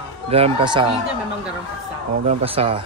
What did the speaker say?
Garam kasar. Dia memang garam kasar. Oh, garam kasar.